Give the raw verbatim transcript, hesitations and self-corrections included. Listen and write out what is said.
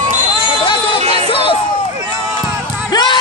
¡Los brazos, los brazos! ¡Bien!